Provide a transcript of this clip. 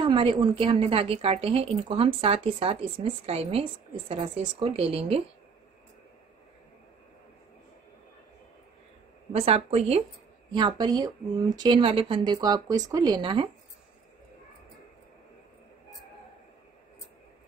हमारे ऊन के हमने धागे काटे हैं, इनको हम साथ ही साथ इसमें सिलाई में इस तरह से इसको ले लेंगे। बस आपको ये यहाँ पर ये चेन वाले फंदे को आपको इसको लेना है।